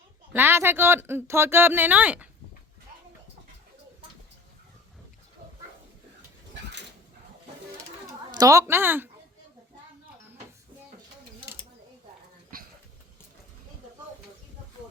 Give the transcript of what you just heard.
ລາ ໃສ່ໂກດ ถอดเกิบแน่น้อย ตกนะฮะ